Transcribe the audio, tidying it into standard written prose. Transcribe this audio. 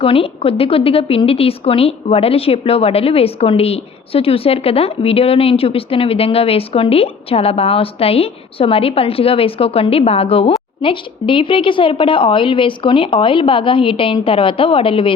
కొద్ది కొద్దిగా పిండి తీసుకొని వడల షేప్లో వడలు వేసుకోండి. సో చూసారు కదా, వీడియోలో నేను చూపిస్తున్న విధంగా వేసుకోండి, చాలా బాగా వస్తాయి. సో మరీ పలుచగా వేసుకోకండి, బాగోవు. నెక్స్ట్ డీప్ ఫ్రైకి సరిపడా ఆయిల్ వేసుకొని ఆయిల్ బాగా హీట్ అయిన తర్వాత వడలు.